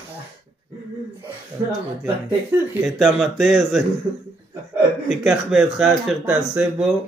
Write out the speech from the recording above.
את המטה הזה תיקח בידך אשר תעשה בו.